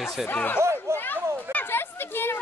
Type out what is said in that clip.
Hit, dude.